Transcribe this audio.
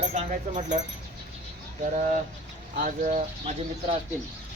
सांगायचं म्हटलं तर आज माझे मित्र असतील.